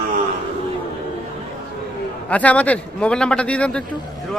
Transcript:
আচ্ছা, আমাদের মোবাইল নাম্বারটা দিয়ে দেন তো একটু।